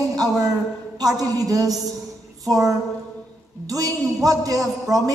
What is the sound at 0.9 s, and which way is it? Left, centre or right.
A man's voice, right.